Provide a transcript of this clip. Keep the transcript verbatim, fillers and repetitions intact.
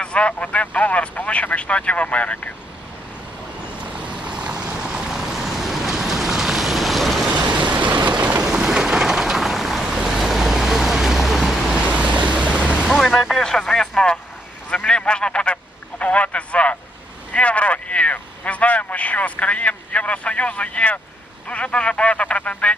За один долар Сполучених Штатів Америки. Ну і найбільше, звісно, землі можна буде купувати за євро. І ми знаємо, що з країн Євросоюзу є дуже-дуже багато претендентів.